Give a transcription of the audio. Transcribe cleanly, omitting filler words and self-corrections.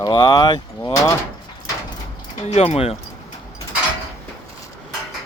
Давай, о. Ну, ё-моё.